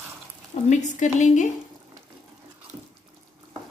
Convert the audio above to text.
अब मिक्स कर लेंगे।